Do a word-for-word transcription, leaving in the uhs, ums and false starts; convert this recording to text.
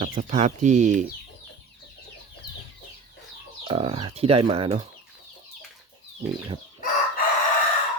กับสภาพที่ เอ่อที่ได้มาเนาะ นี่ครับ